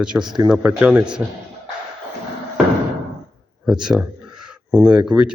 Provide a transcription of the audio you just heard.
Частина потягнеться. Оця. Воно як витягнеться.